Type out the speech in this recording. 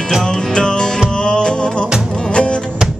Don't know more.